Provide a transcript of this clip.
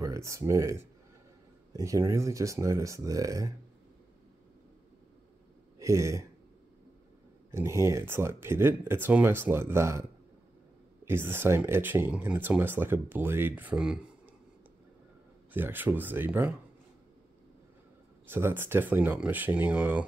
Where it's smooth. You can really just notice there, here, and here, it's like pitted. It's almost like that is the same etching, and it's almost like a bleed from the actual zebra. So that's definitely not machining oil.